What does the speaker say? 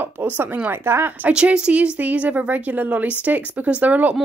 Or something like that. I chose to use these over regular Lollisticks because they're a lot more